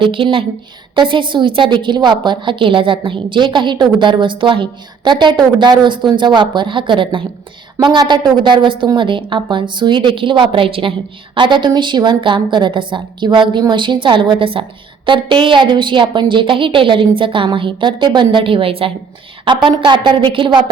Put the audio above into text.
देखील नाही, तसेच सुईचा देखील वापर हा केला जात नाही. जे काही टोकदार वस्तू आहे तर त्या टोकदार वस्तूंचा वापर हा करत नाही. मग आता टोकदार वस्तूंमध्ये आपण सुई देखील वापरायची नाही. आता तुम्ही शिवणकाम करत असाल किंवा अगदी मशीन चालवत असाल तर ते या दिवशी आपण जे काही टेलरिंगचं काम आहे तर ते बंद ठेवायचं आहे. आपण कातर देखील वापर.